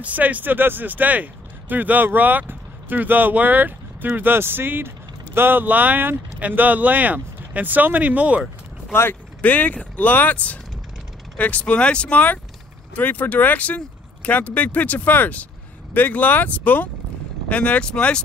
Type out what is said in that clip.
Say he still does this day. Through the rock, through the word, through the seed, the lion, and the lamb, and so many more. Like big lots, explanation mark, 3 for direction, count the big picture first. Big lots, boom, and the explanation.